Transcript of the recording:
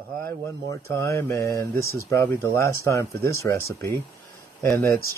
Hi, one more time, and this is probably the last time for this recipe, and it's